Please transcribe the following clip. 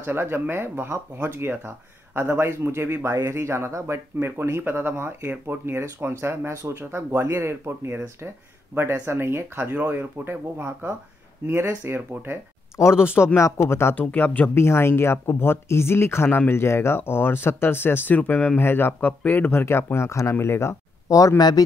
चला जब मैं वहाँ पहुँच गया था, अदरवाइज़ मुझे भी बाय एयर ही जाना था, बट मेरे को नहीं पता था वहाँ एयरपोर्ट नियरेस्ट कौन सा है। मैं सोच रहा था ग्वालियर एयरपोर्ट नियरेस्ट है, बट ऐसा नहीं है, खजुराहो एयरपोर्ट है, वो वहाँ का नियरेस्ट एयरपोर्ट है। और दोस्तों अब मैं आपको बताता हूँ कि आप जब भी यहाँ आएंगे आपको बहुत ईजीली खाना मिल जाएगा और 70 से 80 रुपये में महज आपका पेट भर के आपको यहाँ खाना मिलेगा। और मैं भी